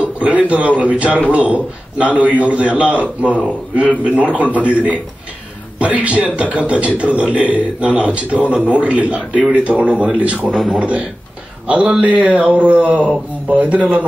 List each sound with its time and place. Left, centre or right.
0.0 s speech: right
10.5 s speech: centre
10.8 s a man's voice: right